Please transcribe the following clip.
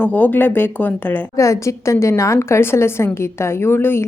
ಹೋಗ್ಲೇಬೇಕು ಅಂತಾಳೆ. ಆಗ ಅಜಿತ್ ತಂದೆ, ನಾನ್ ಕಳ್ಸಲ್ಲ ಸಂಗೀತ, ಇವಳು.